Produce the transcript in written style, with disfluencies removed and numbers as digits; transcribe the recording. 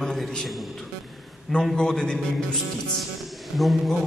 Male ricevuto, non gode dell'ingiustizia, non gode.